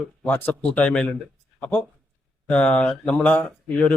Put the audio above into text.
WhatsApp കൂട്ടായ്മയിലുണ്ട്. അപ്പോൾ നമ്മളെ ഈ ഒരു